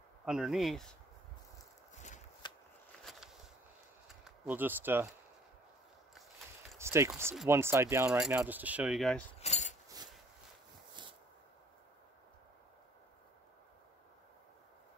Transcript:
Underneath, we'll just stake one side down right now just to show you guys.